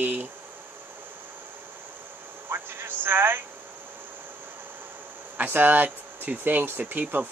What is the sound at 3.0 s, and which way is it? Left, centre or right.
Speech, right.